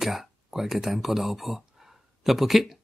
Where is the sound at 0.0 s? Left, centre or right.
Centre.